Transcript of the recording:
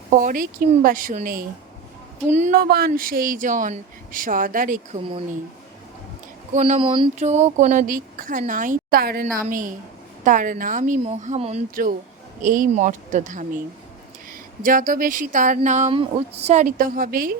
পড়ে কিংবা শুনে, পুণ্যবান সেই জন সদা রেখো মনে। কোনো মন্ত্র কোনো দীক্ষা নাই তার নামে, তার নামই মহামন্ত্র এই মর্ত্যধামে। যত বেশি তার নাম উচ্চারিত হবে,